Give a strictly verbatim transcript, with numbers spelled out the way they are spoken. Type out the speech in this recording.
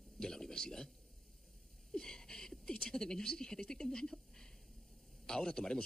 ¿De la universidad? Te he echado de menos, fíjate, estoy temblando. Ahora tomaremos.